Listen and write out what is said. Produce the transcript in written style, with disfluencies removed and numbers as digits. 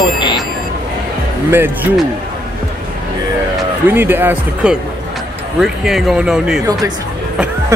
With A. Medjool. Yeah. We need to ask the cook. Ricky ain't gonna know neither. You don't think so?